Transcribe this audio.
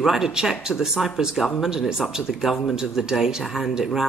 Write a check to the Cyprus government and it's up to the government of the day to hand it round.